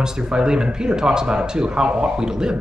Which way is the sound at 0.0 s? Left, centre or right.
Centre.